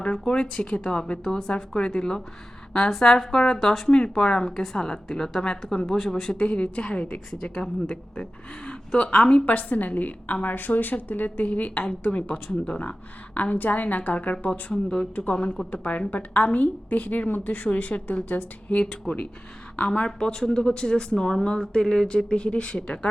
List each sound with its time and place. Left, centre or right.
0.0 s speech: centre
6.3 s a woman's voice: left
12.3 s a woman's voice: centre
14.7 s speech: centre
15.1 s a woman's voice: left